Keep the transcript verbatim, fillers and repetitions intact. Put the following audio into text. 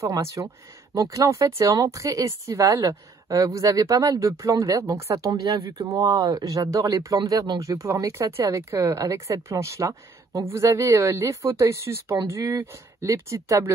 Formation. Donc là, en fait, c'est vraiment très estival. Euh, vous avez pas mal de plantes vertes, donc ça tombe bien vu que moi, euh, j'adore les plantes vertes, donc je vais pouvoir m'éclater avec, euh, avec cette planche-là. Donc vous avez euh, les fauteuils suspendus, les petites tables.